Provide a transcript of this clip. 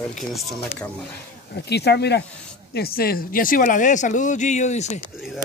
A ver quién está en la cámara. Aquí está, mira. Jesse Valadez, saludos, Gillo, dice.